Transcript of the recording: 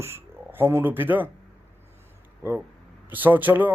Hamurlu pide. Salçalı.